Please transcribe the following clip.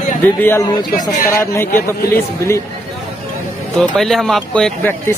BBL news को subscribe नहीं किए तो प्लीज। तो पहले हम आपको एक व्यक्ति।